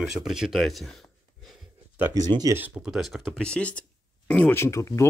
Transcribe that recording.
Все прочитаете. Так, извините, я сейчас попытаюсь как-то присесть. Не очень тут удобно.